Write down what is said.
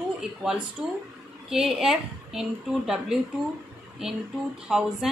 Equals to Kf into W2 into 1000.